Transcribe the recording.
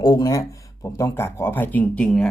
องค์นะฮะผมต้องกราบขออภัยจริงๆนะฮะ